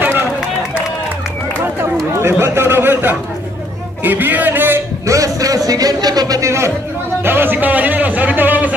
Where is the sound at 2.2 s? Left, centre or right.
Right.